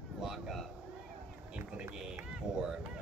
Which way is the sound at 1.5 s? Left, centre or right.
Centre.